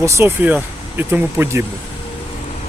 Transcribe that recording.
Філософія і тому подібне.